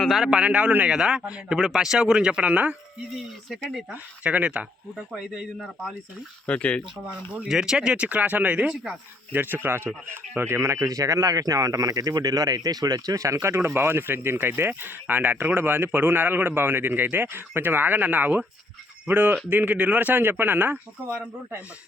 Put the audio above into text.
దాని 12 ఆవులు ఉన్నాయి కదా. ఇప్పుడు ఫస్ట్ ఆవు గురించి చెప్పండి అన్న. ఇది సెకండ్ ఈత. సెకండ్ ఈత. పూటకు 5, 5.5 పాలు ఇస్తుంది. ఒక వారం రోజులు. Jersey, Jersey cross అన్న ఇది? Jersey cross. Jersey cross. Okay, మనకి సెకండ్ లాక్టేషన్ అంట. మనకైతే ఇప్పుడు డెలివరీ అయితే చూడొచ్చు. సన్కట్ కూడా బాగుంది ఫ్రెండ్స్ దీనికైతే. అండ్ అట్టర్ కూడా బాగుంది, పొడుగు నరాలు కూడా బాగున్నాయి దీనికైతే. కొంచెం ఆగండి అన్న ఆవు. ఇప్పుడు దీనికి డెలివరీ అని చెప్పండి అన్న. ఒక వారం రోజులు టైం పడుతుంది.